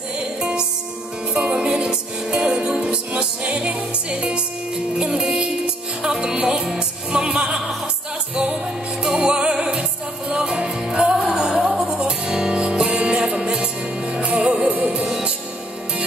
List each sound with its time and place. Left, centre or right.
0.4 s music: centre
9.0 s music: centre